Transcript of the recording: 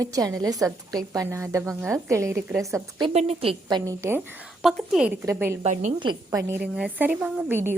சேனலை சப்ஸ்கிரைப் பண்ணாதவங்க கீழே இருக்கிற சப்ஸ்கிரைப் பண்ணி கிளிக் பண்ணிவிட்டு பக்கத்தில் இருக்கிற பெல் பட்டனையும் கிளிக் பண்ணிடுங்க. சரி வாங்க வீடியோ.